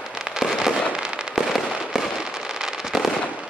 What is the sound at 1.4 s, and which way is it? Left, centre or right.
Fireworks, centre.